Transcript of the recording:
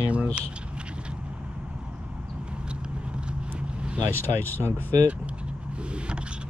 Cameras. Nice tight snug fit.